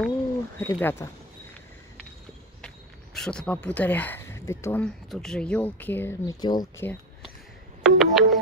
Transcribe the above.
О, ребята, что-то попутали. Бетон, тут же елки, метелки.